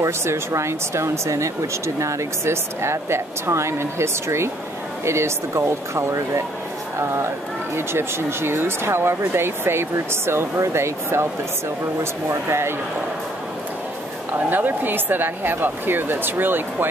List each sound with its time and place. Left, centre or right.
0.0 s speech: right
14.5 s speech: right